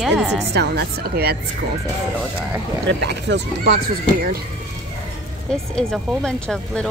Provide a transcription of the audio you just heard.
It looks like stone. That's okay. That's cool. This little jar here. But the back feels, the box was weird. This is a whole bunch of little